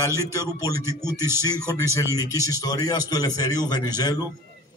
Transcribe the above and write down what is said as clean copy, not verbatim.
Μεγαλύτερου πολιτικού της σύγχρονης ελληνικής ιστορίας, του Ελευθερίου Βενιζέλου.